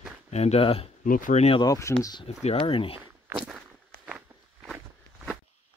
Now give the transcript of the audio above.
And look for any other options if there are any.